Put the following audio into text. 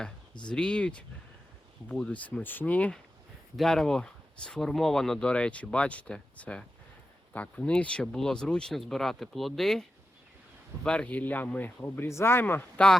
Зріють, будуть смачні. Дерево сформовано, до речі, бачите, це так вниз, щоб було зручно збирати плоди. Верх гілля ми обрізаємо. Та